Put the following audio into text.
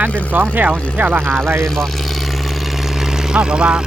มันเป็นสองแถวจั่งซี้แถวละ5 ไร่แม่นบ่ เฮาก็ว่า